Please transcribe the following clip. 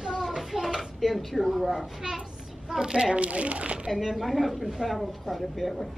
Into the family. And then my husband traveled quite a bit with